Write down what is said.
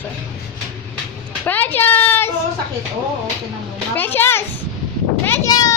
Precious! Oo, sakit. Oo, tinan mo. Precious! Precious!